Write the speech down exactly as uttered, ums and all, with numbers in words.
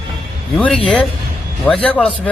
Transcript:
ಇವರಿಗೆ ವಜಾಗೊಳಿಸಬೇಕು.